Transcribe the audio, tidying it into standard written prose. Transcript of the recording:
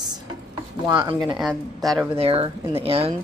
Why I'm going to add that over there in the end.